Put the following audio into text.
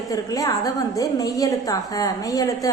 இருக்கு இல்லையா, அதை வந்து மெய்யெழுத்தாக, மெய்யெழுத்து.